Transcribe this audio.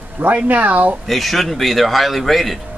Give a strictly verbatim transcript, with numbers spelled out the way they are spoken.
Right now, They shouldn't be. They're highly rated.